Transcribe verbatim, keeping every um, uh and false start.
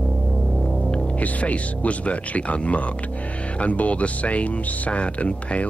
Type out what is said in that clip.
His face was virtually unmarked and bore the same sad and pale